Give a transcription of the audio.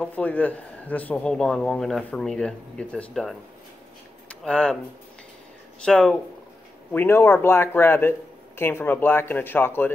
Hopefully this will hold on long enough for me to get this done. So we know our black rabbit came from a black and a chocolate.